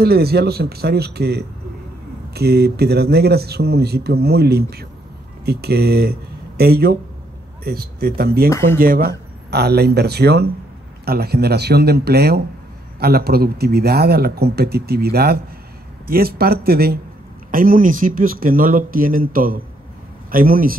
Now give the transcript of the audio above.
Le decía a los empresarios que Piedras Negras es un municipio muy limpio y que ello también conlleva a la inversión, a la generación de empleo, a la productividad, a la competitividad, y es parte de... Hay municipios que no lo tienen todo. Hay municipios.